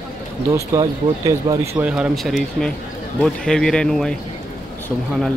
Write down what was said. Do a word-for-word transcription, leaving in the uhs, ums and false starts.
दोस्तों आज बहुत तेज़ बारिश हुआ है हरम शरीफ में, बहुत हैवी रेन हुआ है। सुबहान अल्लाह।